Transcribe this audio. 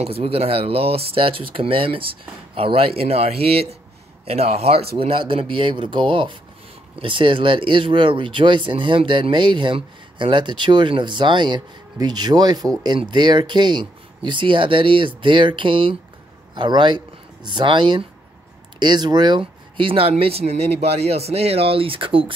Because we're going to have the laws, statutes, commandments, all right, in our head, in our hearts. We're not going to be able to go off. It says, let Israel rejoice in him that made him, and let the children of Zion be joyful in their king. You see how that is? Their king, all right? Zion, Israel. He's not mentioning anybody else. And they had all these kooks.